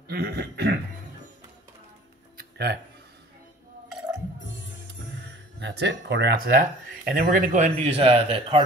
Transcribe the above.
Okay. That's it, 1/4 ounce of that. And then we're going to go ahead and use the